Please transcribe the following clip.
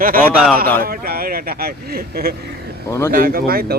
Ồ trời ơi trời. Trời trời. Ồ, nói chuyện có mấy tuổi.